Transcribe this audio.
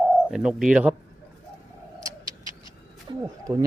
ได้นกดีแล้วครับ โอ้ ตัวใหญ่